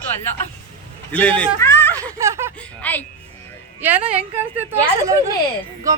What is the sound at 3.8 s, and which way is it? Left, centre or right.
A woman's voice, centre.